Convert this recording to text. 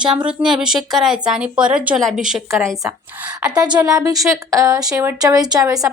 पंचामृतने अभिषेक करायचा आणि परत जलाभिषेक करायचा. आता जलाभिषेक शेवटच्या वेळेस ज्यावेळेस.